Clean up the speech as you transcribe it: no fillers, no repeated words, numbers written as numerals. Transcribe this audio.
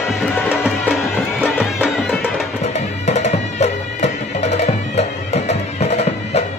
(no speech)